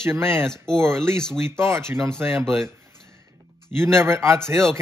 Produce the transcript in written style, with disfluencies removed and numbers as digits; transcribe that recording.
Your mans, or at least we thought, you know what I'm saying? But you never, I tell.